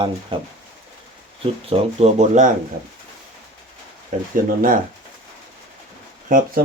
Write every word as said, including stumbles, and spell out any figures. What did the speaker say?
างครับ ชุดสองตัวบนล่างครับ กันเซียนนอนหน้า ครับ.